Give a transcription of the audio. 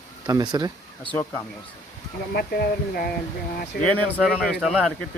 ತಮ್ಮ ಹೆಸರು? ಅಶೋಕ್ ಕಾಮಗೌಡ್ ಸರ್. ಮತ್ತೇನಾದ್ರು ನಿಮ್ಗೆ ಆಸೆ? ಏನಿಲ್ಲ ಸರ್, ನಾವು ಇಷ್ಟೆಲ್ಲ ಹರಕೆ.